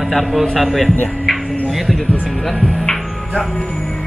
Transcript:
Charcoal satu ya? Ya. Semuanya 79. Ya.